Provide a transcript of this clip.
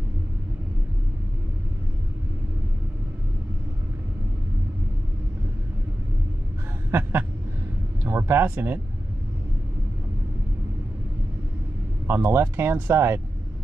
And we're passing it on the left-hand side.